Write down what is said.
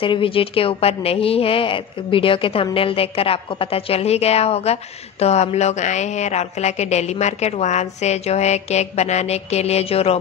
Visit के ऊपर नहीं है, वीडियो के थंबनेल देखकर आपको पता चल ही गया होगा। तो हम लोग आए हैं राउरकेला के डेली मार्केट, वहाँ से जो है केक बनाने के लिए जो रॉ।